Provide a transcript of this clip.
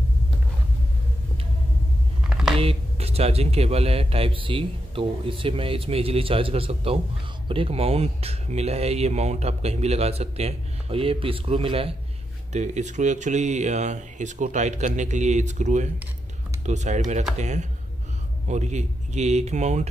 ये एक charging cable है टाइप सी, तो इससे मैं इसमें इजीली चार्ज कर सकता हूँ। और एक माउंट मिला है, ये माउंट आप कहीं भी लगा सकते हैं। और ये स्क्रू मिला है, तो स्क्रू एक्चुअली इसको टाइट करने के लिए स्क्रू है, तो साइड में रखते हैं। और ये एक माउंट।